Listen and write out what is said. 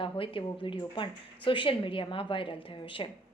હોય તેવો વિડીયો પણ સોશિયલ મીડિયામાં વાયરલ થયો છે.